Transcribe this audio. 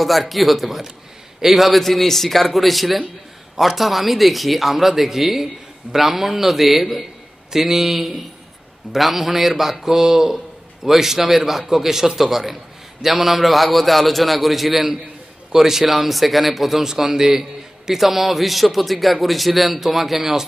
আর কি হতে পারে? এইভাবে তিনি স্বীকার করেছিলেন। অর্থাৎ আমরা দেখি ব্রাহ্মণ্যদেব তিনি ব্রাহ্মণের বাক্য, বৈষ্ণবের বাক্যকে সত্য করেন। যেমন আমরা ভাগবতে আলোচনা করেছিলাম, সেখানে প্রথম স্কন্ধে পিতামহ ভীষ্ম প্রতিজ্ঞা করেছিলেন, তোমাকে আমি